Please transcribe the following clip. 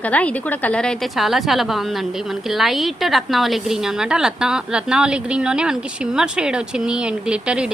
కదా. ఇది కూడా కలర్ అయితే చాలా చాలా బాగుందండి. మనకి లైట్ రత్నావళి గ్రీన్ అనమాట. రత్నావళి గ్రీన్లోనే మనకి షిమ్మర్ షేడ్ వచ్చింది అండ్ గ్లిటరీ.